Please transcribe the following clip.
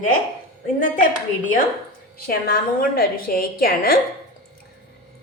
ഇന്നത്തെ വീഡിയോ ഷമാമും കൊണ്ടൊരു ഷേക്കാണ്.